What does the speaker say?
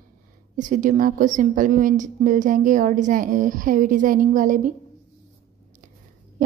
इस वीडियो में आपको सिंपल भी मिल जाएंगे और हैवी डिज़ाइनिंग वाले भी।